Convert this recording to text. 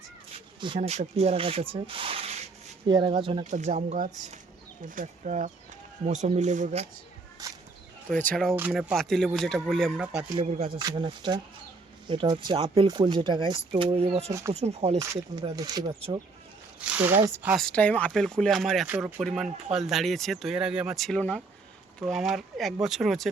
এখানে একটা পেয়ারা গাছ আছে, পেয়ারা গাছ, ওখানে একটা জাম গাছ, এটা একটা মৌসুমি লেবুর গাছ। তো এছাড়াও মানে পাতি লেবু যেটা বলি আমরা, পাতি লেবুর গাছ আছে এখানে একটা। এটা হচ্ছে আপেল কুল যেটা গাইস। তো এবছর প্রচুর ফল এসছে, তোমরা দেখতে পাচ্ছ। তো guys, first time apple কুলে আমার এত পরিমাণ ফল দাঁড়িয়েছে, তো এর আগে আমার ছিল না। তো আমার এক বছর হচ্ছে।